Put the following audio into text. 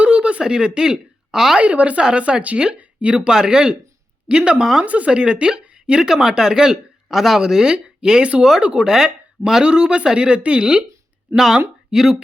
மறுரூப சரீரத்தில் 1000 வருஷ அரசாட்சியில் இருப்பார்கள். இந்த மாம்ச சரீரத்தில் இருக்க மாட்டார்கள். அதாவது இயேசுவோடு கூட மறுரூப சரீரத்தில் நாம் இருப்போம்.